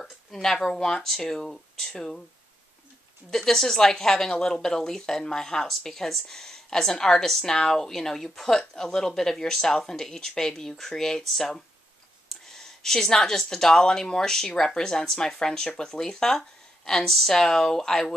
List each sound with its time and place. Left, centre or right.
0.0 s a woman's voice: centre
3.3 s a woman's voice: centre